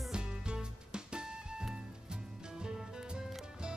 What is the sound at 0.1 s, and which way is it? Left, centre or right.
Music, right.